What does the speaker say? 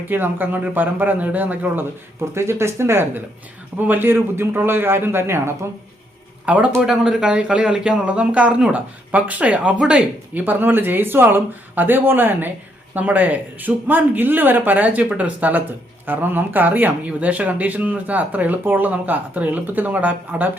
നമുക്ക് അങ്ങോട്ടൊരു പരമ്പര നേടുക എന്നൊക്കെ ഉള്ളത്, പ്രത്യേകിച്ച് ടെസ്റ്റിന്റെ കാര്യത്തിൽ അപ്പം വലിയൊരു ബുദ്ധിമുട്ടുള്ള കാര്യം തന്നെയാണ്. അപ്പം അവിടെ പോയിട്ട് അങ്ങോട്ടൊരു കളി കളിക്കുക എന്നുള്ളത് നമുക്ക് അറിഞ്ഞൂടാ. പക്ഷേ അവിടെയും ഈ പറഞ്ഞ പോലെ ജയ്സ്വാളും അതേപോലെ തന്നെ നമ്മുടെ ശുഭ്മാൻ ഗില്ല് വരെ പരാജയപ്പെട്ട ഒരു സ്ഥലത്ത്, കാരണം നമുക്കറിയാം ഈ വിദേശ കണ്ടീഷൻ എന്ന് വെച്ചാൽ അത്ര എളുപ്പമുള്ള, നമുക്ക് അത്ര എളുപ്പത്തിൽ നമുക്ക് അഡാപ്റ്റ്